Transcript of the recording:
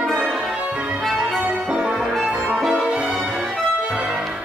(no speech)